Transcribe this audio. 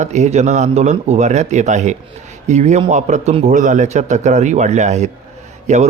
हे जनआंदोलन उभारण्यात येत आहे. EVM वापरातून घोळ झाल्याच्या तक्रारी वाढल्या आहेत. यावर.